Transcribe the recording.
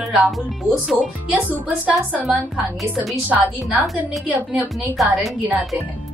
राहुल बोस हो या सुपरस्टार सलमान खान, ये सभी शादी ना करने के अपने अपने कारण गिनाते हैं।